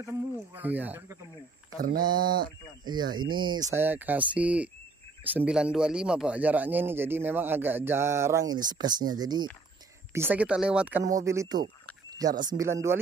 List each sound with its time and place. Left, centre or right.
0.0 s speech: centre
1.8 s speech: right
2.8 s speech: centre